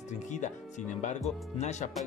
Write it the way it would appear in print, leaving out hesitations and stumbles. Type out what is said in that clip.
Restringida. Sin embargo, Nash apaga.